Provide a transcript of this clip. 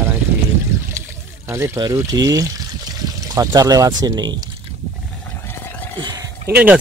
Nanti baru dikocor lewat sini. Ini nggak.